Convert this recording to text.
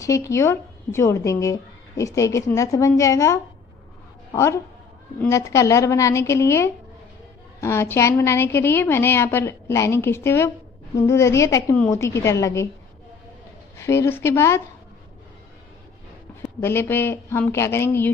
पीछे की ओर जोड़ देंगे। इस तरीके से नथ बन जाएगा। और नथ का लर बनाने के लिए, चैन बनाने के लिए मैंने यहाँ पर लाइनिंग खींचते हुए बिंदु दे दिया ताकि मोती की तरह लगे। फिर उसके बाद गले पे हम क्या करेंगे, यू।